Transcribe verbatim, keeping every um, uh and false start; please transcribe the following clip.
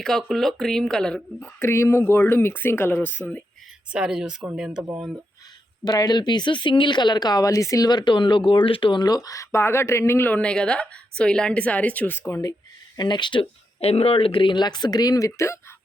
పీకాకుల్లో cream colour, cream gold mixing colour వస్తుంది. శారీ చూసుకోండి ఎంత బాగుందో. బ్రైడల్ పీసు, సింగిల్ కలర్ కావాలి, సిల్వర్ టోన్లో, గోల్డ్ టోన్లో బాగా ట్రెండింగ్లో ఉన్నాయి కదా. సో ఇలాంటి శారీస్ చూసుకోండి. And next emerald green, Lux green with.